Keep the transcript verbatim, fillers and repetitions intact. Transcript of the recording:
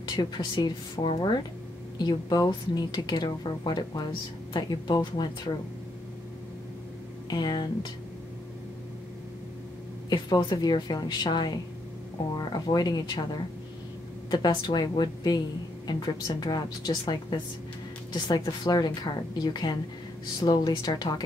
To proceed forward, you both need to get over what it was that you both went through. And if both of you are feeling shy or avoiding each other, the best way would be in drips and drabs, just like this, just like the flirting card. You can slowly start talking.